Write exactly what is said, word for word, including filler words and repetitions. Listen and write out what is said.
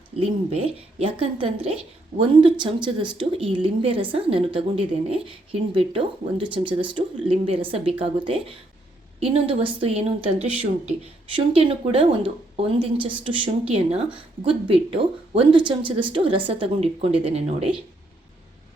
ಲಿಂಬೆ. ಯಾಕಂತಂದರೆ ಒಂದು ಚಮಚದಷ್ಟು ಈ ಲಿಂಬೆ ರಸ ನಾನು ತಗೊಂಡಿದ್ದೇನೆ. ಹಿಂಡ್ಬಿಟ್ಟು ಒಂದು ಚಮಚದಷ್ಟು ಲಿಂಬೆ ರಸ ಬೇಕಾಗುತ್ತೆ. ಇನ್ನೊಂದು ವಸ್ತು ಏನು ಅಂತಂದರೆ ಶುಂಠಿ. ಶುಂಠಿಯನ್ನು ಕೂಡ ಒಂದು ಒಂದು ಇಂಚಷ್ಟು ಶುಂಠಿಯನ್ನು ಗುದ್ಬಿಟ್ಟು ಒಂದು ಚಮಚದಷ್ಟು ರಸ ತಗೊಂಡು ಇಟ್ಕೊಂಡಿದ್ದೇನೆ ನೋಡಿ.